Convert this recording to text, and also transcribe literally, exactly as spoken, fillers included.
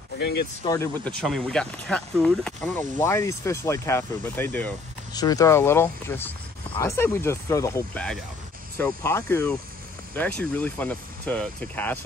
We're gonna get started with the chummy. We got cat food. I don't know why these fish like cat food, but they do. Should we throw a little? Just I say we just throw the whole bag out. So pacu, they're actually really fun to, to, to catch.